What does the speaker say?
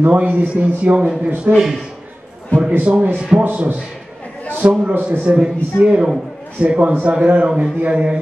No hay distinción entre ustedes, porque son esposos, son los que se bendicieron, se consagraron el día de ayer.